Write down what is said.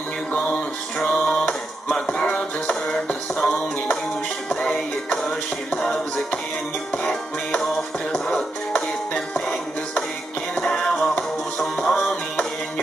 You gonna strum it? My girl just heard the song and you should play it 'cause she loves it. Can you get me off the hook? Get them fingers picking now. I throw some money in.